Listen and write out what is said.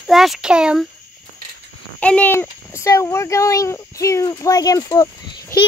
That's Cam. And then, so we're going to play game flip. He